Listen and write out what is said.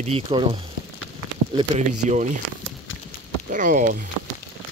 Dicono le previsioni, però.